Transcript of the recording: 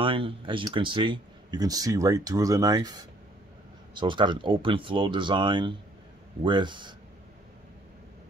As you can see right through the knife. So it's got an open flow design with